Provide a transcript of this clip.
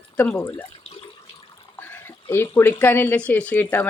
പോവില്ല. ഈ കുളിക്കാനുള്ള ശേഷി കിട്ടാൻ.